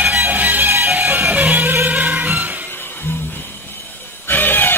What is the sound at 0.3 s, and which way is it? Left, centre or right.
Music, right.